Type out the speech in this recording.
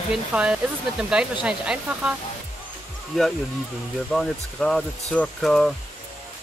Auf jeden Fall ist es mit einem Guide wahrscheinlich einfacher. Ja, ihr Lieben, wir waren jetzt gerade circa